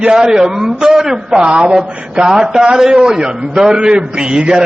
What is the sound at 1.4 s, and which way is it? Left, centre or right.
A man's voice, right.